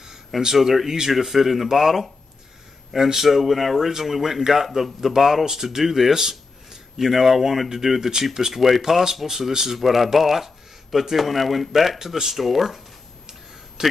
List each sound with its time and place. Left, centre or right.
0.4 s speech: centre
4.6 s speech: centre
13.8 s a man's voice: centre